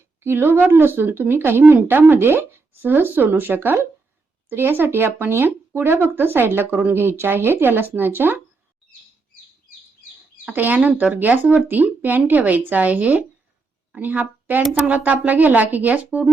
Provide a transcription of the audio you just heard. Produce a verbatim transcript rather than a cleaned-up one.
किलोभर लसूण तुम्ही काही मिनिटांमध्ये सहज सोलू शकाल. तर यासाठी आपण या कुड्या फक्त साईडला करून घ्यायच्या आहेत या लसणाच्या. आता यानंतर गॅसवरती पॅन ठेवायचा आहे आणि हा पॅन चांगला तापला गेला की गॅस पूर्ण.